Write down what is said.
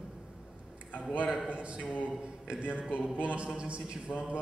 Agora, como o senhor Edeno colocou, nós estamos incentivando